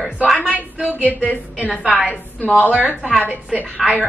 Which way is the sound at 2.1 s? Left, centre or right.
Left.